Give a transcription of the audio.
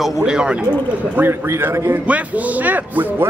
Know who they are anymore. Read that again. With ships. With what?